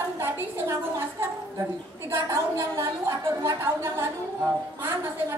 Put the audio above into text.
Dadi sing nganggo masker. Dadi. 3 tahun yang lalu atau 2 tahun yang lalu, man masih.